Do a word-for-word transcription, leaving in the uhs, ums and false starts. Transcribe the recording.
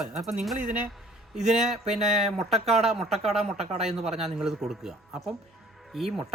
അപ്പം നിങ്ങൾ ഇതിനെ ഇതിനെ പിന്നെ മുട്ടക്കാട മുട്ടക്കാട മുട്ടക്കാട എന്ന് പറഞ്ഞാൽ നിങ്ങളിത് കൊടുക്കുക. അപ്പം ഈ മുട്ട.